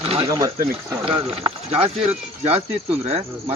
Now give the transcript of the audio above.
ಈಗ ಮತ್ತೆ ಮಿಕ್ಸ್. ಜಾಸ್ತಿ ಇತ್ತು ಅಂದ್ರೆ.